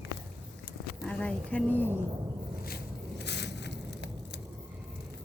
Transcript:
อะไรคะนี่